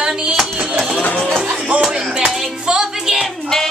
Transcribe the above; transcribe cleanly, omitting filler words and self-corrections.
Knees. Oh, and beg for forgiveness.